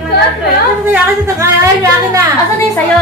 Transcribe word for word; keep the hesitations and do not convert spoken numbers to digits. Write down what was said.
Akin na, akin na, akin na. Asan na yung sa'yo?